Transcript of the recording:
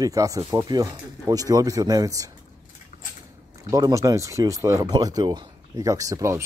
Tri kafe popio, hoću ti odbiti od dnevnice. Dobro, imaš dnevnicu 1100 evra, bolete uvo. I kako si se prolepšao.